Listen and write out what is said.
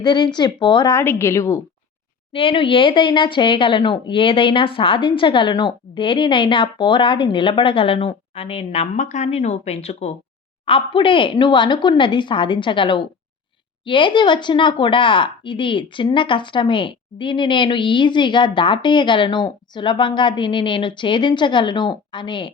ఎదిరించి పోరాడి గెలువు. నేను ఏదైనా చేయగలను, ఏదైనా సాధించగలను, దేనినైనా పోరాడి నిలబడగలను అనే నమ్మకాన్ని నువ్వు పెంచుకో. అప్పుడే నువ్వు అనుకున్నది సాధించగలవు. ఏది వచ్చినా కూడా ఇది చిన్న కష్టమే, దీన్ని నేను ఈజీగా దాటేయగలను, సులభంగా దీన్ని నేను ఛేదించగలను అనే.